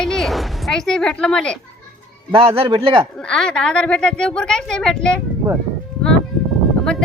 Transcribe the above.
राहिली, काहीच नाही भेटलं मला. 10,000 भेटले का? हा, 10,000 भेटले, ते उपर काहीच नाही भेटले. बर. मग.